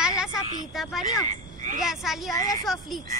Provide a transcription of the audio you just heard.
La sapita parió, ya salió de su aflicción.